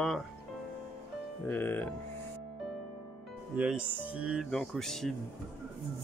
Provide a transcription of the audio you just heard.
Et il y a ici donc aussi.